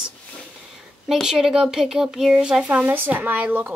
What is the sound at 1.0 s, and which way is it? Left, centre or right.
Speech, centre.